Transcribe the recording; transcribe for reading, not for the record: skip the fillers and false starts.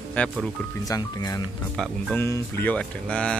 Saya baru berbincang dengan Bapak Untung. Beliau adalah